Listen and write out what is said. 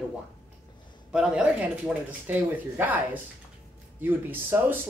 to 1. But on the other hand, if you wanted to stay with your guys, you would be so slow.